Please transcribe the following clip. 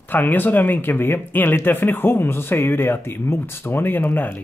Tangens av den vinkeln V, enligt definition så säger ju det att det är motstående genom närliggande.